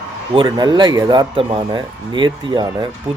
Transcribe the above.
ஒரு நல்ல யதார்த்தமான நேர்த்தியான.